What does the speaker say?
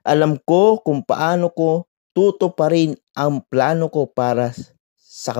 Alam ko kung paano ko tutuparin ang plano ko para sa.